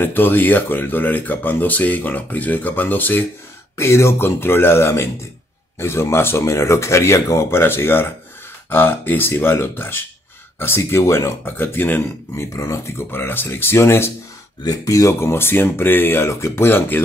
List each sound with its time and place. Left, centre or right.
0.0 s speech: left
3.7 s speech: left
12.5 s speech: left
14.6 s speech: left